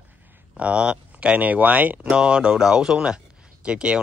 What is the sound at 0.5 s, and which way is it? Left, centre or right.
Speech, right.